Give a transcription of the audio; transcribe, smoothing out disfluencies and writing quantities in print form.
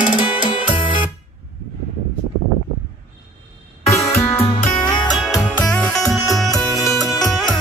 (no speech)